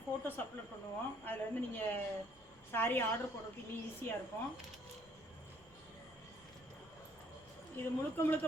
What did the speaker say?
Photos upload பண்ணுவோம். அதில் வந்து நீங்கள் சாரீ ஆர்டர் போடுறதுக்கு இன்னும் ஈஸியாக இருக்கும். இது முழுக்க முழுக்க.